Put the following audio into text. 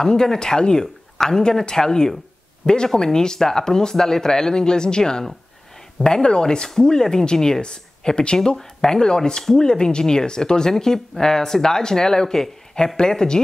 I'm gonna tell you. I'm gonna tell you. Veja como é nítida a pronúncia da letra L no inglês indiano. Bangalore is full of engineers. Repetindo, Bangalore is full of engineers. Eu estou dizendo que a cidade, né, ela é o quê? Repleta de